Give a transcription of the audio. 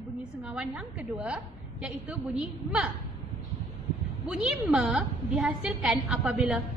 Bunyi sengauan yang kedua iaitu bunyi M. Bunyi M dihasilkan apabila